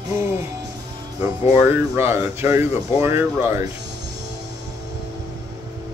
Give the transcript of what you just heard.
Oh, the boy ain't right. I tell you, the boy ain't right.